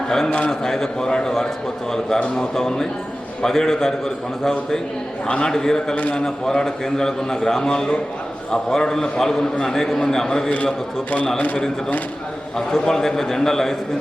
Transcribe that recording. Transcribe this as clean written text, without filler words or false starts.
తెలంగాణ సాయుధ పోరాట వార్షికోత్సవాలు ప్రారంభమవుతూ ఉన్నాయి. 17వ తారీఖు వరకు కొనసాగుతాయి. ఆనాటి వీర తెలంగాణ పోరాట కేంద్రాలకు ఉన్న గ్రామాల్లో ఆ పోరాటంలో పాల్గొంటున్న అనేక మంది అమరవీరుల యొక్క స్తూపాలను అలంకరించడం, ఆ స్తూపాల దగ్గర జెండాలు.